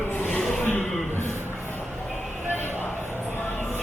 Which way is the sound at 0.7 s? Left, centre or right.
Left.